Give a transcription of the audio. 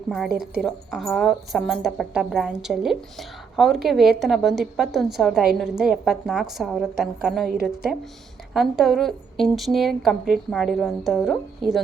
ಮಾಡಿರ್ತೀರೋ ಆ ಸಂಬಂಧಪಟ್ಟ ಬ್ರ್ಯಾಂಚಲ್ಲಿ ಅವ್ರಿಗೆ ವೇತನ ಬಂದು 21,500ರಿಂದ 74,000 ತನಕನೂ ಇರುತ್ತೆ. ಅಂಥವರು, ಇಂಜಿನಿಯರಿಂಗ್ ಕಂಪ್ಲೀಟ್ ಮಾಡಿರುವಂಥವ್ರು ಇದೊಂದು.